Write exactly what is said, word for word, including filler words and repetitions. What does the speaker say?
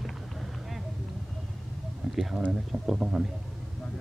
គេហៅនេះចង់ទៅក្នុងនេះ។